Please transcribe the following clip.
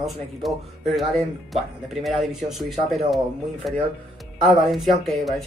Es un equipo, el Gallen, bueno, de primera división suiza, pero muy inferior al Valencia, aunque Valencia